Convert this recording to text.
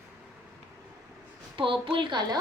Purple colour.